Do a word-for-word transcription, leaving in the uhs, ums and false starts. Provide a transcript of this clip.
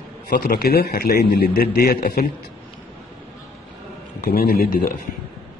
فترة كده هتلاقي ان الليدات ديت قفلت، وكمان ال LED ده قفل.